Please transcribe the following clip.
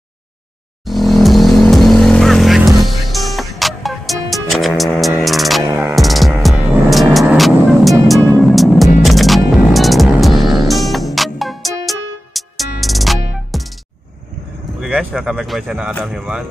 Oke guys, welcome back to my channel Adam Hilman.